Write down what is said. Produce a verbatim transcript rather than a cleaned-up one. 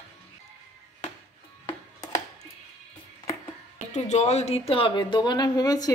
একটু জল দিতে হবে, দেবো না ভেবেছি।